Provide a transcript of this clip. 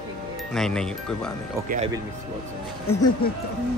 नहीं नहीं, कोई बात नहीं। Okay, I will miss you also.